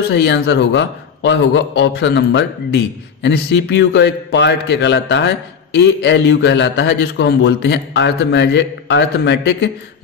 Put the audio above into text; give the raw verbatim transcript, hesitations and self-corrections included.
सही आंसर होगा और होगा option number D, यानी सीपीयू का एक पार्ट क्या कहलाता है, A L U कहलाता है, जिसको हम बोलते हैं अर्थमेटिक अर्थमेटिक।